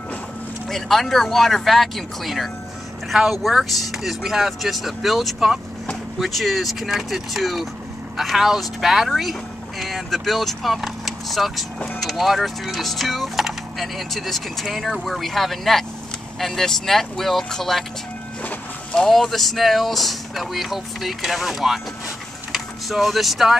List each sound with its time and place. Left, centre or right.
0.7 s speech: centre
19.0 s speech: centre